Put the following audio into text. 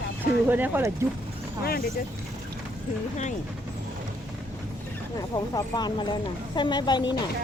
ถือเพื่อนเนี่ยเขาละยุบ มาเดี๋ยวจะ ถือให้ น่ะของสาวปานมาแล้วนะใช่ไหมใบนี้น่ะ